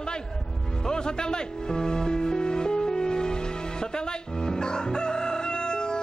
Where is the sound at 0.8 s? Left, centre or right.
Left.